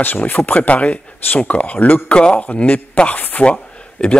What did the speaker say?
Il faut préparer son corps. Le corps n'est parfois